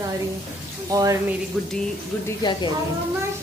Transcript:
आ रही हूँ। और मेरी गुड्डी, गुड्डी क्या कह रही है?